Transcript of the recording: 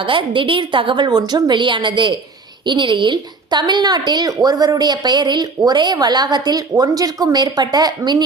திடீர் தகவல் ஒன்றும் வெளியானது. இந்நிலையில் தமிழ்நாட்டில் ஒருவருடைய பெயரில் ஒரே வளாகத்தில் ஒன்றிற்கும் மேற்பட்ட மின்